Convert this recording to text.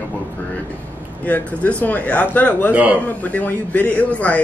Elbow crack. Yeah, because this one, I thought it was warmer, but then when you bit it, it was like.